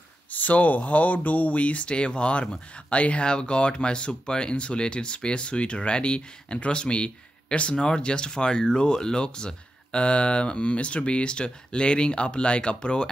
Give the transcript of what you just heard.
So how do we stay warm? I have got my super insulated spacesuit ready, and trust me, it's not just for low looks. Mr. Beast layering up like a pro.